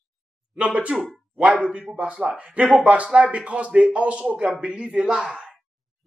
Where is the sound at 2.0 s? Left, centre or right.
Right.